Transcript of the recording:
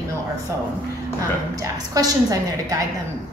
Email or phone to ask questions. I'm there to guide them.